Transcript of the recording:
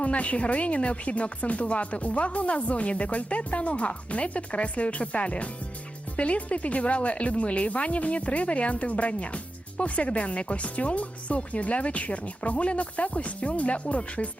Нашій героїні необхідно акцентувати увагу на зоні декольте та ногах, не підкреслюючи талію. Стилісти підібрали Людмилі Іванівні три варіанти вбрання: повсякденний костюм, сукню для вечірніх прогулянок та костюм для урочистих.